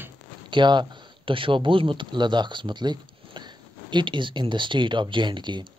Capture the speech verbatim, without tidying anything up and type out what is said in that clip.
کیٛاہ تۄہہِ چھُوا بوٗزمُت لداخس متعلق؟ It is in the state of J and K.